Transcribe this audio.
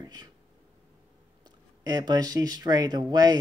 But she strayed away.